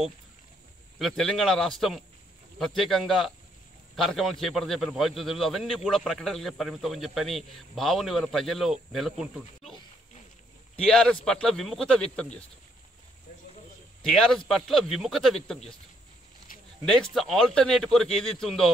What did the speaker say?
ఇలా తెలంగాణ రాష్ట్రం ప్రత్యేకంగా కార్యక్రమాలు చేపడని చెప్పని భావించడం జరుగుతుంది. అవన్నీ కూడా ప్రకటనలకే పరిమితం అని చెప్పని భావన ఇవాళ ప్రజల్లో నెలకొంటుంది. టీఆర్ఎస్ పట్ల విముఖత వ్యక్తం చేస్తుంది. టీఆర్ఎస్ పట్ల విముఖత వ్యక్తం చేస్తుంది. నెక్స్ట్ ఆల్టర్నేట్ కొరకు ఏదైతుందో.